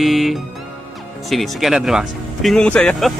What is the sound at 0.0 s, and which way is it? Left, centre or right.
Speech, centre.